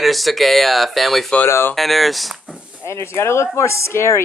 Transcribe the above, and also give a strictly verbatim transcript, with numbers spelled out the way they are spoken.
Anders took a uh, family photo. Anders. Anders, you gotta look more scary.